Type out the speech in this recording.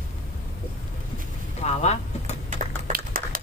Hvala.